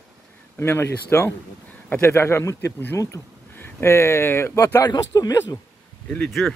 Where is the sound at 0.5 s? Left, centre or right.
Left.